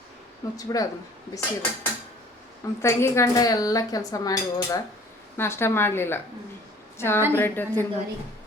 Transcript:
ಮುಚ್ಚಿಬಿಡು ಅದನ್ನ, ಬಿಸಿ ಇರುತ್ತೆ. ನಮ್ಮ ತಂಗಿ ಗಂಡ ಎಲ್ಲ ಕೆಲಸ ಮಾಡಿ ಹೋದ, ನಾಷ್ಟ ಮಾಡಲಿಲ್ಲ. ಚಹಾ ಬ್ರೆಡ್ ತಿಂದು.